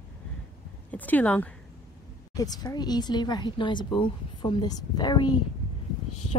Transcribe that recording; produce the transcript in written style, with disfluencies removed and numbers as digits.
It's too long. It's very easily recognisable from this very